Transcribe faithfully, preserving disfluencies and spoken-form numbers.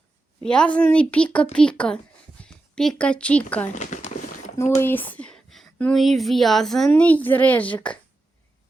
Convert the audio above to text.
В'язаний піка-піка. Піка-чіка. Ну і, с- ну і в'язаний рижик.